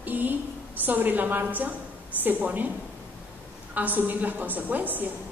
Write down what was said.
Y sobre la marcha se pone a asumir las consecuencias.